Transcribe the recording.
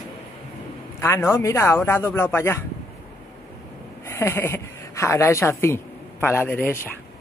Ah, no, mira, ahora ha doblado para allá. Ahora es así, para la derecha.